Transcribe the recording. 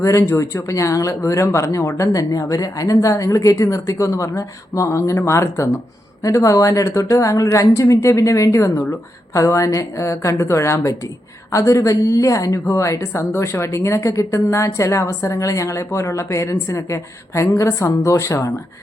വിവരം ചോദിച്ചു. അപ്പോൾ ഞങ്ങൾ വിവരം പറഞ്ഞ ഉടൻ തന്നെ അവർ അതിനെന്താ നിങ്ങൾ കയറ്റി നിർത്തിക്കോ എന്ന് പറഞ്ഞ് അങ്ങനെ മാറിത്തന്നു. എന്നിട്ട് ഭഗവാന്റെ അടുത്തോട്ട് ഞങ്ങളൊരു 5 മിനിറ്റേ പിന്നെ വേണ്ടി വന്നുള്ളൂ, ഭഗവാനെ കണ്ടു തൊഴാൻ പറ്റി. അതൊരു വലിയ അനുഭവമായിട്ട് സന്തോഷമായിട്ട് ഇങ്ങനെയൊക്കെ കിട്ടുന്ന ചില അവസരങ്ങൾ ഞങ്ങളെപ്പോലുള്ള പേരൻസിനൊക്കെ ഭയങ്കര സന്തോഷമാണ്.